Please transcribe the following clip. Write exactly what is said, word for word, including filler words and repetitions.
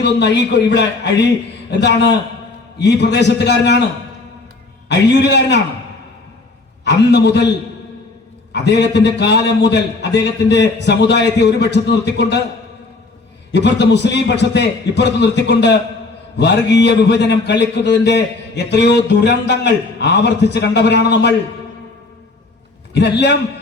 ഒന്ന് അഴി ഇവിടെ അഴി എന്താണ് ഈ പ്രദേശത്തുകാരനാണ്, അഴിയൂരുകാരനാണ്. അന്ന് മുതൽ, അദ്ദേഹത്തിന്റെ കാലം മുതൽ അദ്ദേഹത്തിന്റെ സമുദായത്തെ ഒരു പക്ഷത്ത് നിർത്തിക്കൊണ്ട്, ഇപ്പുറത്തെ മുസ്ലിം പക്ഷത്തെ ഇപ്പുറത്ത് നിർത്തിക്കൊണ്ട് വർഗീയ വിഭജനം കളിക്കുന്നതിന്റെ എത്രയോ ദുരന്തങ്ങൾ ആവർത്തിച്ച് കണ്ടവരാണ് നമ്മൾ. ഇതെല്ലാം.